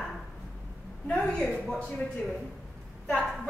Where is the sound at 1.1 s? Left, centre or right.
Centre.